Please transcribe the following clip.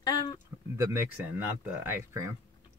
The mix-in, not the ice cream.